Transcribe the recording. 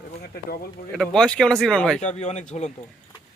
এবং একটা double body. এটা বয়স কেমন আছে ইমরান ভাই? অনেক ঝুলন্ত।